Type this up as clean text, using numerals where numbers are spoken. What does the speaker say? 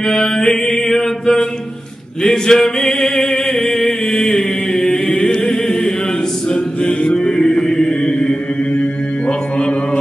بهية لجميع الصديقين.